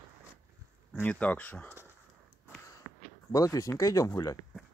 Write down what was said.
Не так что. Болотюсенька, идем гулять.